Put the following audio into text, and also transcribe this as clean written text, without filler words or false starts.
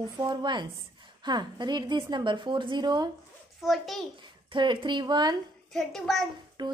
For ones. Read this number. 40. 40. 31. 31. 2.